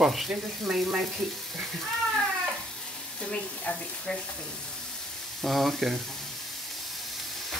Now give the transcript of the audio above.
First. This is my cake. To make it a bit crispy. Oh, okay.